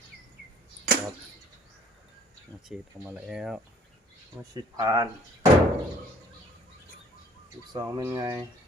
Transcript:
ครับ หัวฉีดออกมาแล้ว หัวฉีดผ่าน 12 เป็นไง